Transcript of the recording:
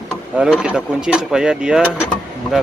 Lalu kita kunci supaya dia nggak.